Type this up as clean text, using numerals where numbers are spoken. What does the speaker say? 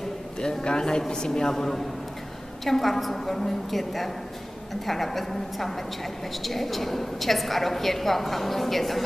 Կայանա այդպիսի միավորում։ Չեմ կարծում, որ նույն գետը ընդհանրապես բնության մեջ այդպես չէ, չես կարող երկու անգամ նույն գետը։